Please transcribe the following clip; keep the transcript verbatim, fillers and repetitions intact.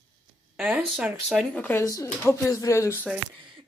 Eh, sound exciting. Okay, this is, hopefully this video is exciting.